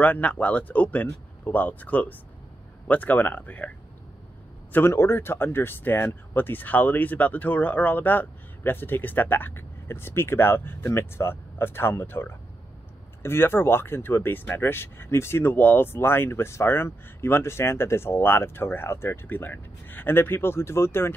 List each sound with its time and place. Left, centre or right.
0.0 s speech: centre
4.7 s speech: left